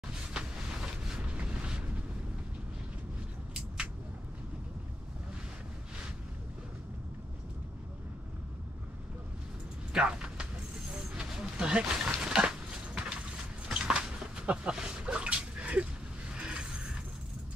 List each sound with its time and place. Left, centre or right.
1.1 s boat: right
3.5 s vehicle: centre
9.9 s speech: centre
11.1 s a sound: centre